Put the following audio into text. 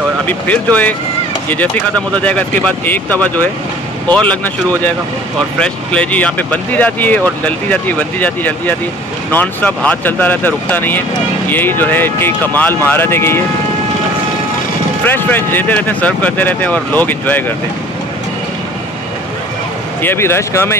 और अभी फिर जो है ये जैसे ही ख़त्म होता जाएगा, इसके बाद एक तवा जो है और लगना शुरू हो जाएगा और फ्रेश कलेजी यहाँ पे बनती जाती है और जलती जाती है, बनती जाती है, जलती जाती है, नॉन स्टॉप हाथ चलता रहता है, रुकता नहीं है। यही जो है इनकी कमाल महारत है कि ये फ्रेश फ्रेश देते रहते हैं, सर्व करते रहते हैं और लोग इंजॉय करते हैं। ये अभी रश कम है।